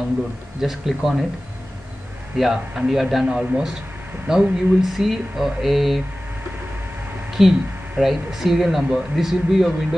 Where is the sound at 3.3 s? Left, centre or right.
Centre.